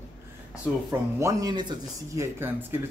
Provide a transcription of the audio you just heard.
So from one unit, as you see here, you can scale it.